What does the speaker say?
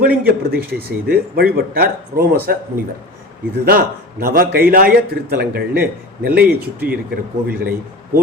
சிவலிங்க பிரதிஷ்டை செய்து வழிபட்டார் ரோமச முனிவர். இதுதான் நவ கைலாய திருத்தலங்கள்னு நெல்லையை சுற்றி இருக்கிற கோவில்களை.